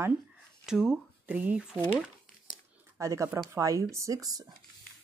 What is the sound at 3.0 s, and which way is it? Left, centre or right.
Speech, right.